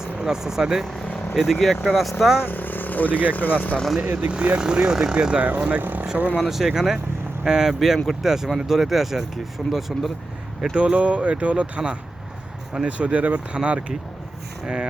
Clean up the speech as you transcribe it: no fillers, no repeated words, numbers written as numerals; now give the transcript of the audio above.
রাস্তার সাইডে এদিকে একটা রাস্তা, ওদিকে একটা রাস্তা, মানে এদিক দিয়ে ঘুরে ওদিক দিয়ে যায়। অনেক সময় মানুষ এখানে ব্যায়াম করতে আসে, মানে দৌড়াতে আসে আর কি। সুন্দর সুন্দর। এটা হলো থানা, মানে সৌদি আরবের থানা আর কি।